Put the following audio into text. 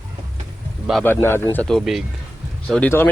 Babad natin sa tubig. So dito kami.